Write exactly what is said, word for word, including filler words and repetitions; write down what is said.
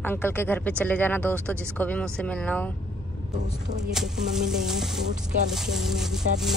Uncle के घर पे चले जाना दोस्तों, जिसको भी मुझसे मिलना हो। दोस्तों ये देखो मम्मी ले आई फ्रूट्स, क्या लेके आई मैं भी शायद।